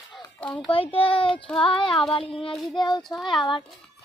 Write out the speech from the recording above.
অঙ্কইতে 6, আবার ইংরাজিতেও 6, আবার।